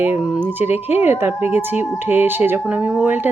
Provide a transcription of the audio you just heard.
নিচে রেখে তারপরে গেছি। উঠে এসে যখন আমি মোবাইলটা